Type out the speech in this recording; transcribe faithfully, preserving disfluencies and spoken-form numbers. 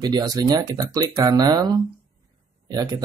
Video aslinya kita klik kanan ya, kita.